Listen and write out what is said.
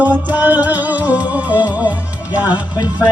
เจ้า อยากเป็นแฟ